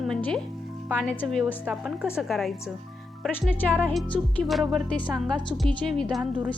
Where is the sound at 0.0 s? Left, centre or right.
Centre.